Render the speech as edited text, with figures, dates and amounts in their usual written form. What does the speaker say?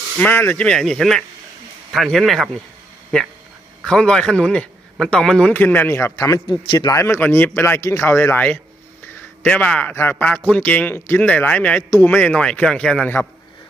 มาเลยจะไม่ไหนนี่เห็นไหม ท่านเห็นไหมครับนี่เนี่ย เขาลอยขนุนเนี่ยมันต้องมาหนุนขึ้นแบบนี้ครับถ้ามันฉีดหลายมันก็หนีไปไล่กินข้าวหลายๆ แต่ว่าถ้าปลาคุณเก่งกินได้หลายแม่ตู้ไม่ได้หน่อยเครื่องแค่นั้นครับ